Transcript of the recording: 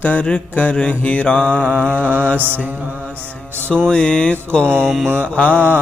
उतर कर हिरा से सोए कौम।